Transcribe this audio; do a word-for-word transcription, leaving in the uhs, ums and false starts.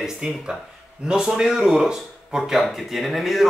Distinta. No son hidruros porque aunque tienen el hidrógeno,